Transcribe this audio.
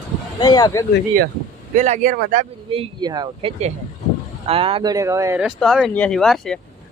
નહીં, આ ભેગું થયું. પેલા ગેરમાં દાબીને બેસી ગયા, ખેંચે છે. આ આગળ એક હવે રસ્તો આવે ને ત્યાંથી વારશે.